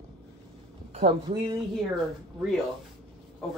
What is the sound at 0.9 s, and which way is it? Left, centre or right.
Speech, right.